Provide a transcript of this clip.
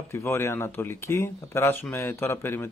Από τη βόρεια ανατολική. Θα περάσουμε τώρα.